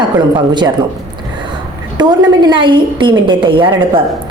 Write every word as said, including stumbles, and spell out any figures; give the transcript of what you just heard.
പങ്കുചേർന്നു. ടൂർണമെന്റിനായി ടീമിന്റെ തയ്യാറെടുപ്പ്.